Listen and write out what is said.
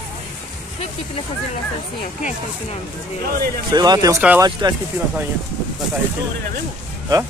Por que que empina essas ilhas assim, ó? Quem é que tá empinando essas ilhas? Sei lá, tem uns caras lá de trás que empinam a rainha na carretilha. Hã?